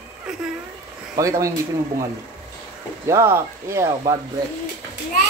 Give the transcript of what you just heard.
Pakita mo yung ngipin mo bungal. Yuck! Ew, bad breath.